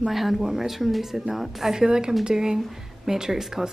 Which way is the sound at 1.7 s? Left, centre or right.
Right.